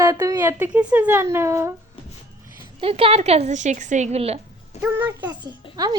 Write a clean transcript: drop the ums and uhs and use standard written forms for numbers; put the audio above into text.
তুমি এত কিছু জানো, তুমি কার কাছে শিখছো এগুলো? তোমার কাছে। আমি।